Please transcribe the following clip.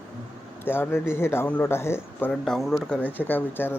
ते ऑलरेडी हे डाउनलोड आहे. परत डाउनलोड करायचे का विचारत.